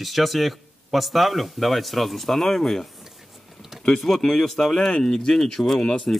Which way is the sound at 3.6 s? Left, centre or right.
Centre.